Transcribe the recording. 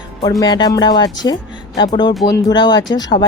ওর ম্যাডামরাও আছে, তারপরে ওর বন্ধুরাও আছে, সবাই।